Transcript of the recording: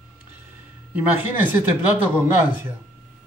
Imagínense este plato con gancia.